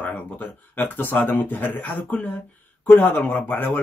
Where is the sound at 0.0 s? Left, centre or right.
Left.